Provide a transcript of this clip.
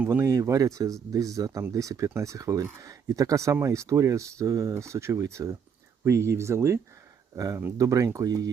Вони варяться десь за там 10-15 хвилин. І така сама історія з сочевицею. Ви її взяли, добренько її.